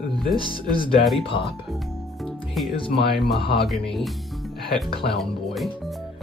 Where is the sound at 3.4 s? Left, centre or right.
Left.